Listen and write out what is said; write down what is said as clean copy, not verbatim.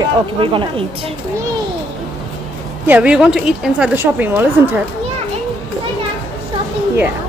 Okay, we're gonna eat. Yeah, we're going to eat inside the shopping mall, isn't it? Yeah, inside the shopping mall. Yeah.